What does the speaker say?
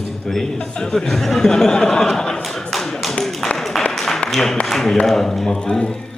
Стихотворение сейчас. Нет, почему? Я могу.